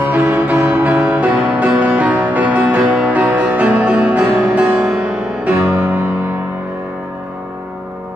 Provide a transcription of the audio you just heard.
(no speech)